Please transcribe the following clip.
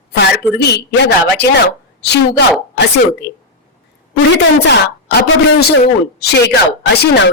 फार पूर्वी या गावाचे नाव शिवगाव असे होते. पुढे त्यांचा अपभ्रंश होऊन शेगाव असे नाव.